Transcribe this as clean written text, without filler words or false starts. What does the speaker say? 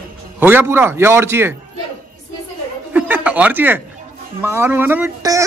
हो गया पूरा या और चाहिए? और चाहिए? मारूंगा ना बेटे।